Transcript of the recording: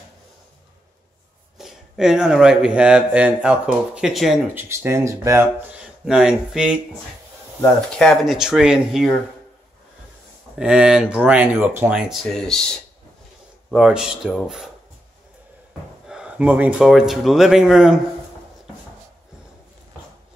And on the right, we have an alcove kitchen, which extends about 9 feet. A lot of cabinetry in here and brand new appliances, large stove. Moving forward through the living room.